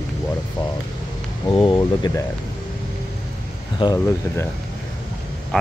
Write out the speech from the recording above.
Waterfall. Oh, look at that. Oh, look at that.